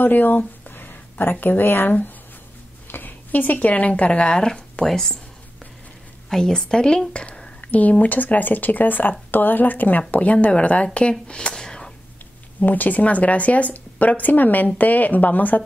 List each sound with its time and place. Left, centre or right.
0.0 s a sound: left
1.6 s speech: left
2.9 s speech: left; by 5.1 s centre
6.3 s a woman's voice: centre
7.1 s a sound: left
7.6 s speech: left; by 11.9 s centre
12.5 s speech: left